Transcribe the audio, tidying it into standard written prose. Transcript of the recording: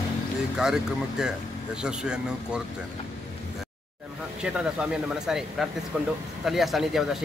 ಈ ಕಾರ್ಯಕ್ರಮಕ್ಕೆ ಯಶಸ್ವಿಯನ್ನು ಕೋರುತ್ತೇನೆ. ಕ್ಷೇತ್ರದ ಸ್ವಾಮಿಯನ್ನು ಮನಸಾರೆ ಪ್ರಾರ್ಥಿಸಿಕೊಂಡು ಸ್ಥಳೀಯ ಸಾನ್ನಿಧ್ಯವಾದ ಶ್ರೀ.